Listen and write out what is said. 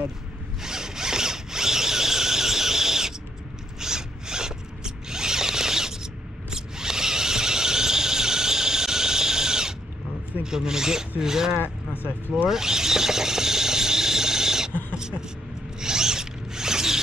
I don't think I'm gonna get through that unless I floor it.